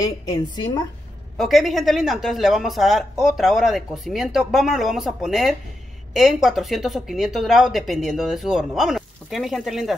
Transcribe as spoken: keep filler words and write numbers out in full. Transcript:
Encima. Ok, mi gente linda, entonces le vamos a dar otra hora de cocimiento. Vámonos, lo vamos a poner en cuatrocientos o quinientos grados, dependiendo de su horno. Vámonos. Ok, mi gente linda.